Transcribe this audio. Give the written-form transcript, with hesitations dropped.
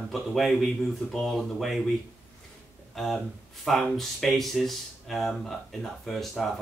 But the way we moved the ball and the way we found spaces in that first half,